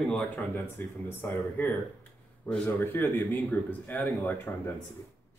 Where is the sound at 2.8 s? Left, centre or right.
Left.